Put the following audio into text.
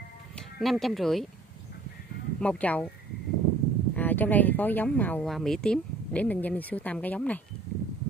550 một chậu. Trong đây thì có giống màu mỹ tím, để mình sưu tầm cái giống này.